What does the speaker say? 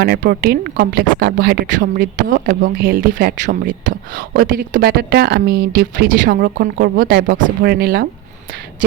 Protein, complex carbohydrate সমৃদ্ধ এবং healthy fat সমৃদ্ধ। অতিরিক্ত ব্যাটারটা আমি ডিপ ফ্রিজে সংরক্ষণ করব, তাই বক্সে ভরে নিলাম।